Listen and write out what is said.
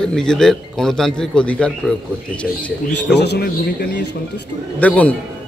নিজেদের গণতান্ত্রিক অধিকার প্রয়োগ করতে চাইছে। পুলিশ প্রশাসনের ভূমিকা নিয়ে সন্তুষ্ট? দেখুন,